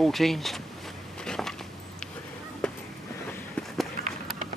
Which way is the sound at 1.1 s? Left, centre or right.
Centre.